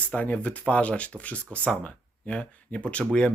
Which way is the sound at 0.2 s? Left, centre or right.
Left.